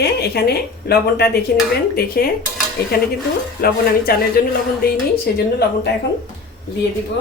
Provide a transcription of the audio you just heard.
এখানে লবণটা দেখে নেবেন, দেখে এখানে কিন্তু লবণ আমি চালের জন্য লবণ দিইনি, সেই জন্য লবণটা এখন দিয়ে দিব।